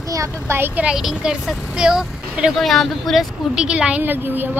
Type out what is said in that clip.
यहाँ पे bike riding कर सकते हो। फिर देखो यहाँ पे पूरा स्कूटी की लाइन लगी हुई है।